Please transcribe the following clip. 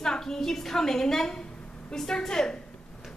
Knocking, he keeps coming, and then we start to.